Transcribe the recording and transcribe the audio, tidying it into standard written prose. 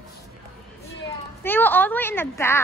Yeah. They were all the way in the back.